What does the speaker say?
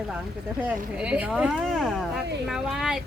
หวังเป็นแต่แพงคือเนาะ มาไหว้